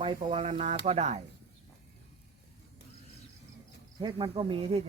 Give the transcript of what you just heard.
ไปปวารณาก็ได้ เช็คมันก็มีที่